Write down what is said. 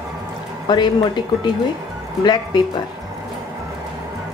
और एक मोटी कुटी हुई ब्लैक पेपर।